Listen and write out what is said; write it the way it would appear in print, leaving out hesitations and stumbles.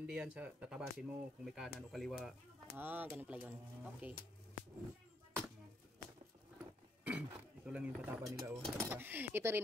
Hindi yan sa tatabasin mo kung may kanan o kaliwa. Ah, ganun pala yun. Okay. Ito lang yung pataba nila oh. Ito rin.